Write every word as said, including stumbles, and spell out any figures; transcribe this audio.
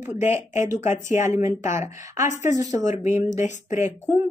De educație alimentară. Astăzi o să vorbim despre cum